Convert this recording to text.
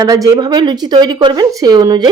আপনারা যেভাবে লুচি তৈরি করবেন সেই অনুযায়ী।